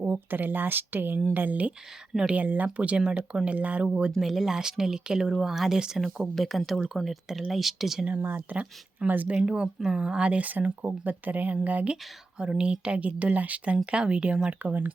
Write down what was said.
ಹೋಗ್ತಾರೆ ಲಾಸ್ಟ್ ಎಂಡಲ್ಲಿ. ನೋಡಿ, ಎಲ್ಲ ಪೂಜೆ ಮಾಡ್ಕೊಂಡು ಎಲ್ಲರೂ ಹೋದ್ಮೇಲೆ ಲಾಸ್ಟ್ನಲ್ಲಿ ಕೆಲವರು ಆ ದೇವಸ್ಥಾನಕ್ಕೆ ಹೋಗ್ಬೇಕಂತ ಉಳ್ಕೊಂಡಿರ್ತಾರಲ್ಲ, ಇಷ್ಟು ಜನ ಮಾತ್ರ. ನಮ್ಮ ಹಸ್ಬೆಂಡು ಆ ದೇವಸ್ಥಾನಕ್ಕೆ ಹೋಗಿ ಬರ್ತಾರೆ. ಹಾಗಾಗಿ ಅವರು ನೀಟಾಗಿದ್ದು ಲಾಸ್ಟ್ ತನಕ ವೀಡಿಯೋ ಮಾಡ್ಕೊಬಂದು.